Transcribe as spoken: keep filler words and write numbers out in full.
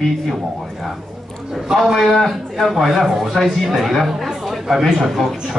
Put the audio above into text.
呢個黃河嚟㗎。後尾咧，因為咧河西之地咧係俾秦國秦。